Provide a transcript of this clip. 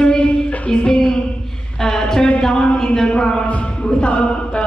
Is being turned down in the ground without.